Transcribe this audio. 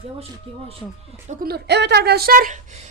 Yavaş at, yavaş. Dokundur. Evet arkadaşlar.